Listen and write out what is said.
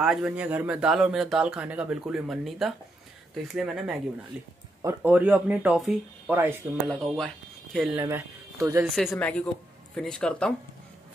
आज बनी है घर में दाल और मेरा दाल खाने का बिल्कुल भी मन नहीं था, तो इसलिए मैंने मैगी बना ली। और ओरियो अपनी टॉफ़ी और आइसक्रीम में लगा हुआ है खेलने में। तो जल्दी से इसे मैगी को फिनिश करता हूँ।